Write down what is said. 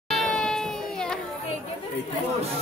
Yay!